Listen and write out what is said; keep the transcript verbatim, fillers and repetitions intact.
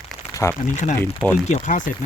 ครับ อันนี้ขนาด ดินปน เพิ่งเกี่ยวข้าวเสร็จนะ